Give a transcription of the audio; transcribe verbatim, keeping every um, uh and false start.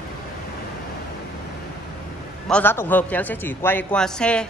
Báo giá tổng hợp thì em sẽ chỉ quay qua xe.